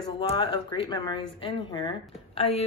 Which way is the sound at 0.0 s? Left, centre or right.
Centre.